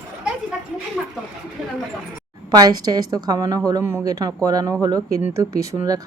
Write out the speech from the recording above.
পায়েস টায়েস তো খাওয়ানো হলো, মুখ এঠা করানো হলো, কিন্তু পিসুনরা।